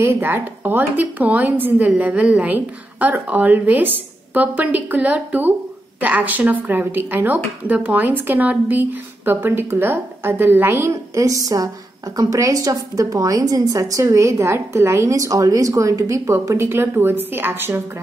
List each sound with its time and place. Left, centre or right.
0.0 s a woman's voice: right